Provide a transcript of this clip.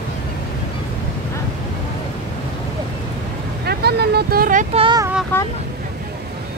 Eta nu nutur eta akan.